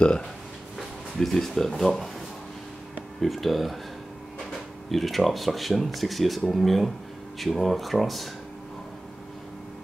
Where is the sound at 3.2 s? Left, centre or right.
Centre.